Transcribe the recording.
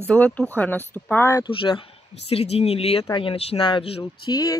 Золотуха наступает уже в середине лета, они начинают желтеть.